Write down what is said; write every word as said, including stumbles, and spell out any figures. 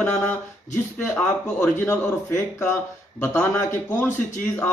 बनाना, जिस पे आपको ओरिजिनल और फेक का बताना कि कौन सी चीज़।